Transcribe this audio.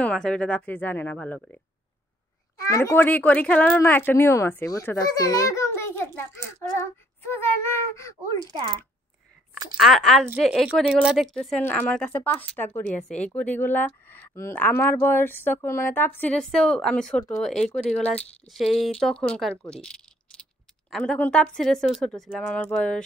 আছে, ওইটা তাপসি জানে না ভালো করে। মানে কড়ি কড়ি খেলারও না একটা নিয়ম আছে, বুঝছো তাপসি? উল্টা। আর আর যে এই কড়িগুলা দেখতেছেন, আমার কাছে 5টা কড়ি আছে। এই কড়িগুলা আমার বয়স যখন, মানে তাপসিরের চেয়েও আমি ছোট, এই কড়িগুলা সেই তখনকার কড়ি। আমি তখন তাপসিরের চেয়েও ছোট ছিলাম, আমার বয়স।